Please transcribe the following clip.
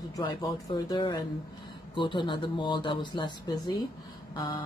To drive out further and go to another mall that was less busy.